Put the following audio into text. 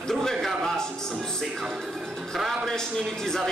Drugega vašek sem usekal. Hrabrež ni niti.